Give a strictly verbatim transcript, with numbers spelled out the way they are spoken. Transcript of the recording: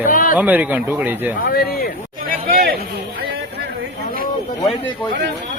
American ટુકડી છે.